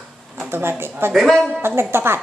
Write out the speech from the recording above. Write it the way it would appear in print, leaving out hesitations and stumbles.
Automatic. Amen? Pag nagtapat.